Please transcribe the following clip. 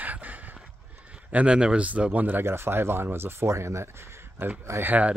And then there was the one that I got a 5 on, was a forehand that I had.